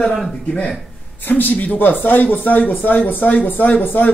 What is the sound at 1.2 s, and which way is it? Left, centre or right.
Speech, left.